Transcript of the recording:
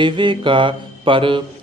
का पर।